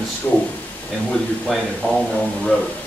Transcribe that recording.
Score, and whether you're playing at home or on the road.